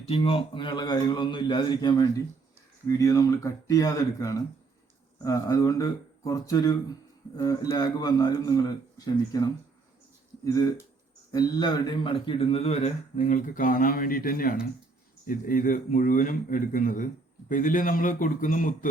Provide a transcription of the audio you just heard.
എഡിറ്റിങ്ങോ അങ്ങനെയുള്ള കാര്യങ്ങളൊന്നും ഇല്ലാതിരിക്കാൻ വേണ്ടി വീഡിയോ നമ്മൾ കട്ട് ചെയ്യാതെ എടുക്കുകയാണ്. അതുകൊണ്ട് കുറച്ചൊരു ലാഗ് വന്നാലും നിങ്ങൾ ക്ഷമിക്കണം. ഇത് എല്ലാവരുടെയും മടക്കിയിടുന്നത് വരെ നിങ്ങൾക്ക് കാണാൻ വേണ്ടിയിട്ട് തന്നെയാണ് ഇത് മുഴുവനും എടുക്കുന്നത്. അപ്പോൾ ഇതിൽ നമ്മൾ കൊടുക്കുന്ന മുത്ത്.